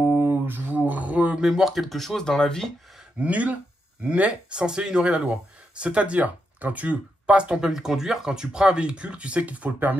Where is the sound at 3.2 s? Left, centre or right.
Right.